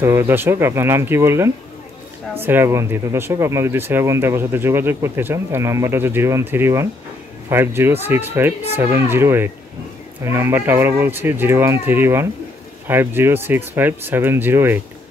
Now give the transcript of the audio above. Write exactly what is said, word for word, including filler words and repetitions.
তো দর্শক, আপনার নাম কি বললেন? শ্রাবন্তী। তো দর্শক, আপনার যদি শ্রাবন্তী আপনার সাথে যোগাযোগ করতে চান, তার নাম্বারটা হচ্ছে zero one three one five zero six five seven zero eight. আমি নাম্বারটা আবারও বলছি, zero one three one five zero six five seven zero eight.